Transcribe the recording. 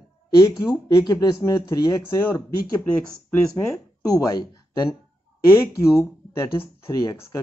A cube, a के place में 3x है और b के प्लेस में 2y, then a cube that is 3x का।